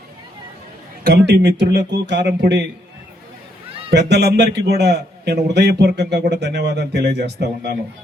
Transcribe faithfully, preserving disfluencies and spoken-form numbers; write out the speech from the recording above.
Committee మిత్రులకు, కారంపూడి పెద్దలందరికీ కూడా నేను హృదయపూర్వకంగా కూడా ధన్యవాదాలు తెలియజేస్తా ఉన్నాను.